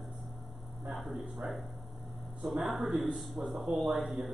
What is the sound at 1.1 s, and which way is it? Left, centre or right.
A woman's voice, centre.